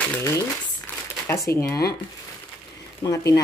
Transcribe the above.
Plates. Kasi nga, mga